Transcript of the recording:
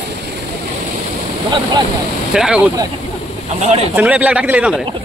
ସେଟା କହୁଛି। ସେ ନୁଳିଆ ପିଲା ଡାକିଥିଲେ ହେଇଥାନ୍ତା।